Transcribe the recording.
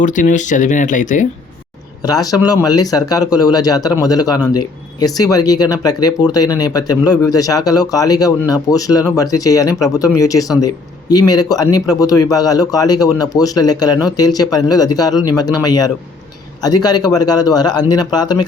పూర్తి న్యూస్ చదివినట్లయితే, రాష్ట్రంలో మళ్లీ సర్కారు కొలువుల జాతర మొదలు కానుంది. ఎస్సీ వర్గీకరణ ప్రక్రియ పూర్తయిన నేపథ్యంలో వివిధ శాఖల్లో ఖాళీగా ఉన్న పోస్టులను భర్తీ చేయాలని ప్రభుత్వం యోచిస్తుంది. ఈ మేరకు అన్ని ప్రభుత్వ విభాగాల్లో ఖాళీగా ఉన్న పోస్టుల లెక్కలను తేల్చే పనిలో అధికారులు నిమగ్నమయ్యారు. అధికారిక వర్గాల ద్వారా అందిన ప్రాథమిక.